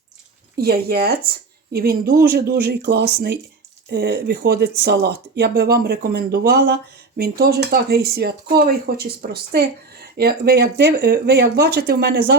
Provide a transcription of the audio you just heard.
яєць, і він дуже-дуже класний виходить салат. Я би вам рекомендувала, він теж так і святковий, хоч і з простих. Ви як бачите, у мене